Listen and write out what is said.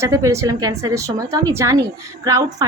বাঁচাতে পেরেছিলাম ক্যান্সারের সময়। তো আমি জানি ক্রাউড।